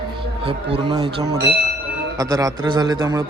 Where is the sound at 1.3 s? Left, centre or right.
Right.